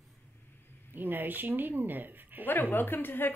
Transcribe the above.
You know, she needn't have. What a welcome to her.